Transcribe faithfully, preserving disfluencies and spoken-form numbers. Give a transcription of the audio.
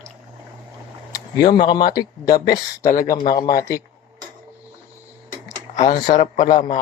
Yun mga kamatik, the best talaga mga kamatik. Ang sarap pala mga.